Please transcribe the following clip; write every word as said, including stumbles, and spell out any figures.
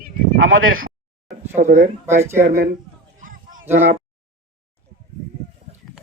আমাদের। সদরের vice chairman জনাব।